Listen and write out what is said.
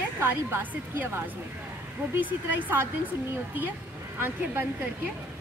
कारी बासित की आवाज़ में, वो भी इसी तरह ही 7 दिन सुननी होती है, आंखें बंद करके।